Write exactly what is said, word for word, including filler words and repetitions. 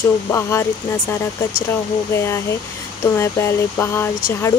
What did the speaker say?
जो बाहर इतना सारा कचरा हो गया है तो मैं पहले बाहर झाड़ू।